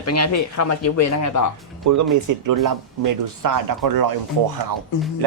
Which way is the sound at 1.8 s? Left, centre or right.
Right.